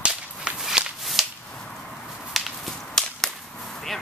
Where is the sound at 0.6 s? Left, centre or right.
Centre.